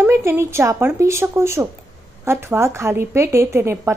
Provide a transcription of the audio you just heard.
તમે તેની ચા પણ પી શકો છો અથવા ખાલી પેટે તેને.